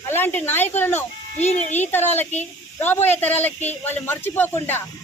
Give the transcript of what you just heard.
అలాంటి నాయకులను ఈ తరాలకి, రాబోయే తరాలకి వాళ్ళు మర్చిపోకుండా.